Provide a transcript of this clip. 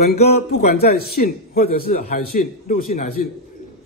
本哥不管在信或者是海信、陆信、海信。